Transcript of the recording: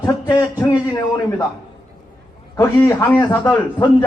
첫째 청해진 해운입니다. 거기 항해사들, 선장.